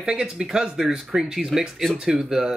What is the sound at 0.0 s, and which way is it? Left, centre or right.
Speech, centre.